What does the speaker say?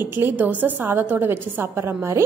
இட்லி, தோசை, சாதத்தோட வச்சு சாப்பிட்ற மாதிரி.